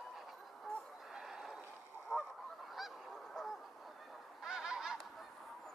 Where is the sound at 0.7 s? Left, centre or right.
Centre.